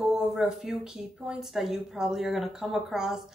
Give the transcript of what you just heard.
Go over a few key points that you probably are going to come across.